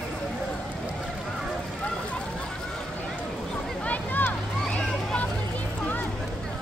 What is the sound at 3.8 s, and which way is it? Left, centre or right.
Boat, left.